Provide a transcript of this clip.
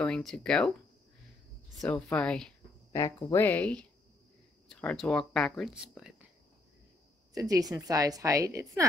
Going to go. So if I back away, it's hard to walk backwards, but it's a decent size height. It's not.